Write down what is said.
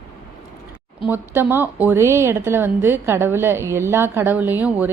மொத்தமாக ஒரே இடத்துல வந்து கடவுளை எல்லா கடவுளையும் ஒரே.